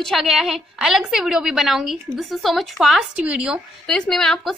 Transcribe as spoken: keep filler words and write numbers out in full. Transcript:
पूछा गया है, अलग से वीडियो भी बनाऊंगी। This is so much fast video, तो इसमें मैं आपको।